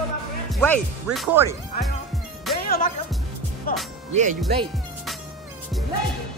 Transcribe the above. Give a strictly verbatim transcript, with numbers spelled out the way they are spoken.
Wait, record it. I am. Damn, I can. Fuck. Yeah, you late. You late.